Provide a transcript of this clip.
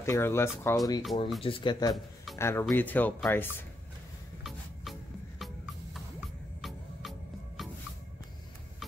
They are less quality, or we just get them at a retail price.